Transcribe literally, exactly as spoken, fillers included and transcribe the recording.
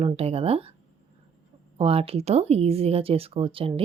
ఉంటాయి కదా, వాటితో ఈజీగా చేసుకోవచ్చండి.